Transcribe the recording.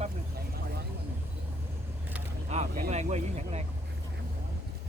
ป๊บนึง อ้าวแข็งแรงเว้ยอย่างนี้แข็งแรง